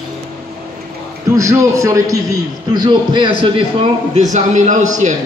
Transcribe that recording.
Toujours sur le qui-vive, toujours prêt à se défendre des armées laotiennes.